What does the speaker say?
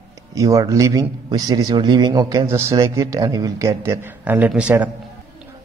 you are living, which cities you are living. Okay, just select it and you will get there. And let me set up.